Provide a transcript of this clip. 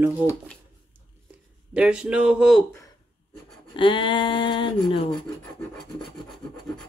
No hope. There's no hope. And no.